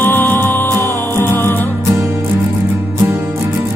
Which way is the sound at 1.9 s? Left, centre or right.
Right.